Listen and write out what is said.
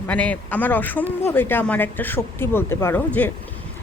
মানে আমার অসম্ভব, এটা আমার একটা শক্তি বলতে পারো যে।